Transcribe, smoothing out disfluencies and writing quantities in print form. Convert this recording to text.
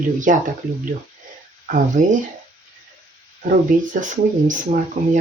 Я так люблю. А ви робіть за своїм смаком.